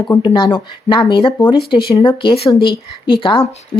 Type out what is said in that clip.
అనుకుంటున్నాను. నా మీద పోలీస్ స్టేషన్లో కేసు ఉంది. ఇక.